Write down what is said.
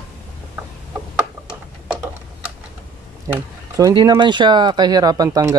Yan. So hindi naman siya kahirapan tanggalin.